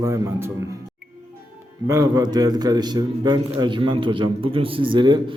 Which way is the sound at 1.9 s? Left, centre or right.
Centre.